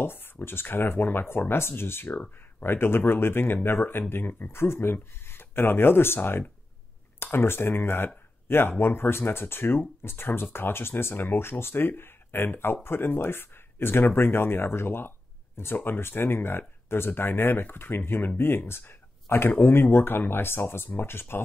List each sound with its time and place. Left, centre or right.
0.0 s speech: left